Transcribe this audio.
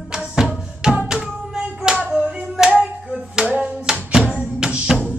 Myself, my broom and gravity make good friends. You can be sure.